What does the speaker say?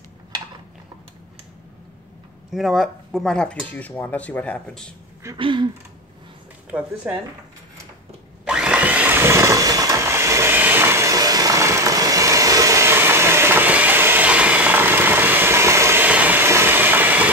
You know what? We might have to just use one. Let's see what happens. Plug this in.